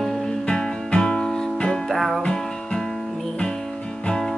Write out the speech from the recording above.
About me.